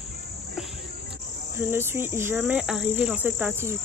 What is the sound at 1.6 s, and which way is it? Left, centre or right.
Cricket, centre.